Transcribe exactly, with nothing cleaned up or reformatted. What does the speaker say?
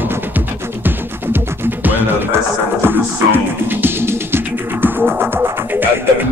When I listen to the song. Got the